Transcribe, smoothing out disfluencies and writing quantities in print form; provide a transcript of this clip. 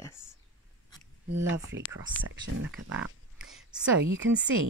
Lovely cross section, look at that. So you can see